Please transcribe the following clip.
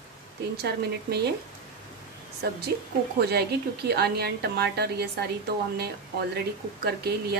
3-4 minute में ये सब्जी कुक हो जाएगी, क्योंकि अनियन, टमाटर ये सारी तो हमने ऑलरेडी कुक करके ही लिया।